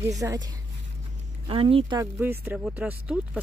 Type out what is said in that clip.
Вязать. Они так быстро вот растут.